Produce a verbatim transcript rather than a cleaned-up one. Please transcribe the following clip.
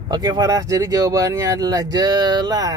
Oke Faras, jadi jawabannya adalah jelas.